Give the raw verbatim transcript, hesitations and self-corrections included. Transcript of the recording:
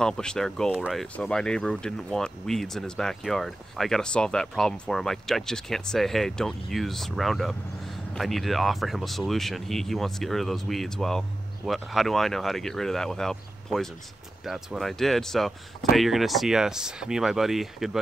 Accomplish their goal, right? So my neighbor didn't want weeds in his backyard. I gotta solve that problem for him. I, I just can't say, hey, don't use Roundup. I need to offer him a solution. He, he wants to get rid of those weeds. Well, what, how do I know how to get rid of that without poisons? That's what I did. So today you're gonna see us, me and my buddy, good buddy,